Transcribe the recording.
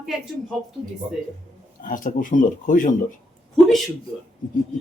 একজন ভক্ত দিছে। হাঁসটা খুব সুন্দর, খুবই সুন্দর। খুবই সুন্দর।